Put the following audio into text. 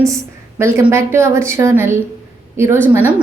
Welcome back to our channel. ఈరోజు మనం